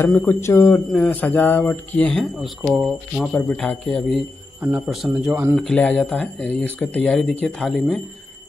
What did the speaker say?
घर में कुछ सजावट किए हैं, उसको वहाँ पर बिठा के अभी अन्नप्राशन जो अन्न खिलाया जाता है, ये इसकी तैयारी देखिए थाली में।